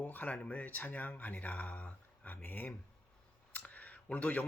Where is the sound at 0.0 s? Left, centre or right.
Left.